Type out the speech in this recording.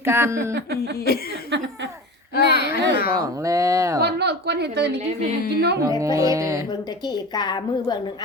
กัน แม่ ห้องแล้ว กวนโลดกวนให้เตยนี่กินนม งอแง เบิ่งตะกี้กามือเบื้องหนึ่ง